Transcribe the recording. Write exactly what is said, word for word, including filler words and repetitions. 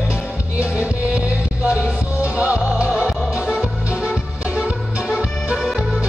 diez setenta Arizona.